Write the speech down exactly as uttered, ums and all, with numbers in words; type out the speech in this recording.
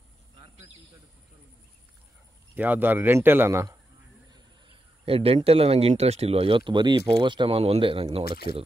ಯಾವ್ದಾರು ಡೆಂಟೆಲ್ಲನಾ? ಏ ಡೆಂಟೆಲ್ಲ ನಂಗೆ ಇಂಟ್ರೆಸ್ಟ್ ಇಲ್ವ ಇವತ್ತು, ಬರೀ ಪೋಗೋಸ್ಟಮಾನ್ ಒಂದೇ ನಂಗೆ ನೋಡೋಕ್ಕಿರೋದು.